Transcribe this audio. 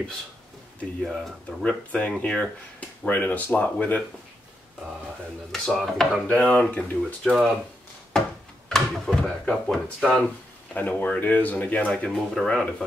Keeps the rip thing here right in a slot with it, and then the saw can come down, can do its job, can be put back up when it's done. I know where it is, and again I can move it around if